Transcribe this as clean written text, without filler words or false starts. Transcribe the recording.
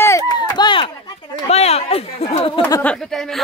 Vaya, vaya.